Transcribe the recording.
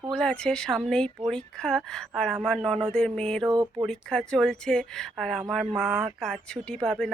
School আছে, সামনেই পরীক্ষা, আর আমার ননদের মেয়েরও পরীক্ষা চলছে, আর আমার মা কাজ ছুটি পাবে না।